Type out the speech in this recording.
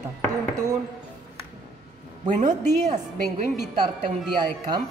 Tun, tun. Buenos días, vengo a invitarte a un día de campo.